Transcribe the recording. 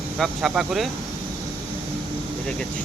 সব ছাপা করে রেখেছি।